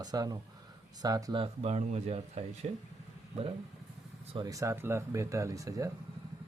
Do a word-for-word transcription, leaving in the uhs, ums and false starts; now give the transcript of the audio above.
લસાનો સાત લાખ બાણું હજાર થાય છે, બરાબર? સોરી, સાત લાખ બેતાલીસ હજાર.